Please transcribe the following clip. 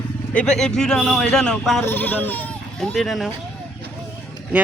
এই ভিউটা নাও, এটা নাও, পাহাড়ের ভিউটা নাও, এটা নাও।